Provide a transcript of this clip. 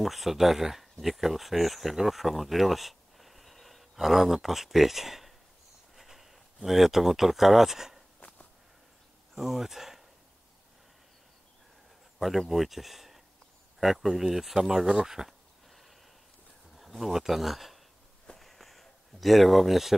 Что даже дикая уссурийская груша умудрилась рано поспеть. Но я этому только рад. Вот. Полюбуйтесь, как выглядит сама груша. Ну вот она. Дерево у меня.